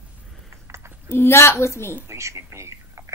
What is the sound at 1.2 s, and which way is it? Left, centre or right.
Speech, left.